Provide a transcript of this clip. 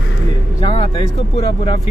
ये यहाँ आता है इसको पूरा पूरा।